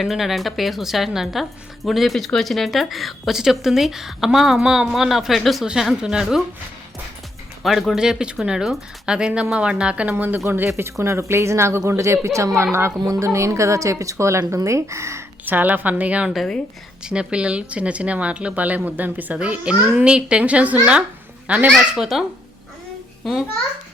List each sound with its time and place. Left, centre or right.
0.0 s a woman's voice: centre
5.6 s speech: centre
7.6 s speech: centre; by 10.4 s right
10.4 s speech: right
15.4 s a child's voice: right
21.8 s a woman's voice: centre
23.2 s a child's voice: centre